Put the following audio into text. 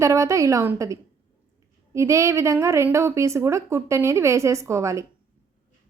తర్వాత ఇలా ఉంటుంది. ఇదే విధంగా రెండవ పీస్ కూడా కుట్టు అనేది వేసేసుకోవాలి.